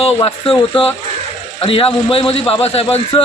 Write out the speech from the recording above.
वास्तव्य होतं आणि ह्या मुंबईमध्ये बाबासाहेबांचं.